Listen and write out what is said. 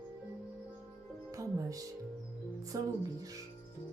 Pomyśl, co lubisz.